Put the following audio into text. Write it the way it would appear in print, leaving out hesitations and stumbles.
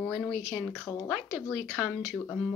When we can collectively come to a